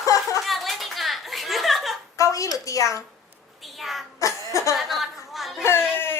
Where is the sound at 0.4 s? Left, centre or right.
Centre.